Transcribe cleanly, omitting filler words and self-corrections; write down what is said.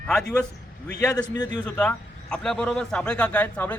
हा दिवस विजयादशमीचा दिवस होता. आपल्याबरोबर साबळे काका आहेत. साबळे.